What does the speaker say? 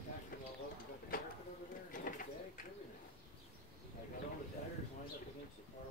Packed it all up. We got the carpet over there and all the bags, everything. I got all the tires lined up against the car.